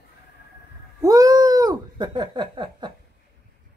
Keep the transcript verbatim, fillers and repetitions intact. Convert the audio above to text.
Woo!